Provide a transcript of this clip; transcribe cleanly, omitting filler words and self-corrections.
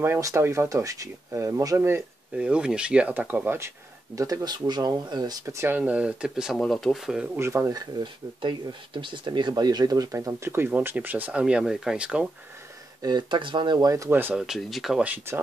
Mają stałej wartości. Możemy również je atakować. Do tego służą specjalne typy samolotów używanych w tym systemie chyba, jeżeli dobrze pamiętam, tylko i wyłącznie przez armię amerykańską. Tak zwane Wild Weasel, czyli dzika łasica.